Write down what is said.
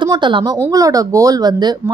அது மட்டும் இல்லாமல் உங்களோட கோல் வந்து